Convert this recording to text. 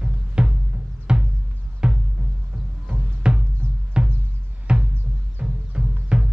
(no speech)